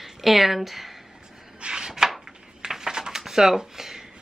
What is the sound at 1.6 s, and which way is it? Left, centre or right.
Chopping, centre.